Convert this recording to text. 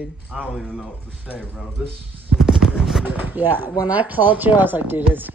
I don't even know what to say, bro. This is crazy. Yeah, when I called you, I was like, dude, it's